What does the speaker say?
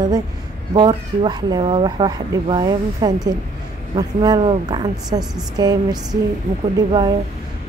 Boorkii wax leh waa wax dhibaayo, ma fahanteen? Marka meel walba gacanta saas iskaga marsii, maku dhibaayo.